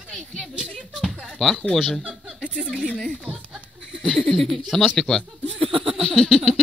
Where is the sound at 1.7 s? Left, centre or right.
Centre.